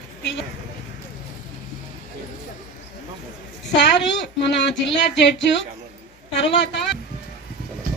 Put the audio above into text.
Sir మన జిల్లా judge తర్వాత.